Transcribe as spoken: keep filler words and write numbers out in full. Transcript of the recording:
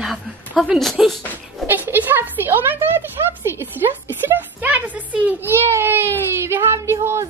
Haben. Hoffentlich. Ich, ich hab sie. Oh mein Gott, ich hab sie. Ist sie das? Ist sie das? Ja, das ist sie. Yay, wir haben die Hose.